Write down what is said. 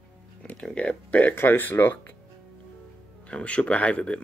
You can get a bit of closer look, and we should behave a bit